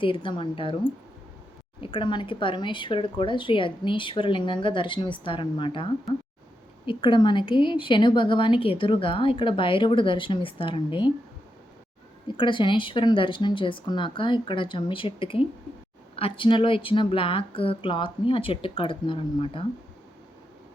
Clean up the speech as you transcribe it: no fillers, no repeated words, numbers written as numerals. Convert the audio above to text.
తీర్థం అంటారు. ఇక్కడ మనకి పరమేశ్వరుడు కూడా శ్రీ అగ్నీశ్వర లింగంగా దర్శనమిస్తారనమాట. ఇక్కడ మనకి శని భగవానికి ఎదురుగా ఇక్కడ భైరవుడు దర్శనమిస్తారండి. ఇక్కడ శనేశ్వరుని దర్శనం చేసుకున్నాక ఇక్కడ జమ్మి చెట్టుకి అర్చనలో ఇచ్చిన బ్లాక్ క్లాత్ని ఆ చెట్టుకు కడుతున్నారనమాట.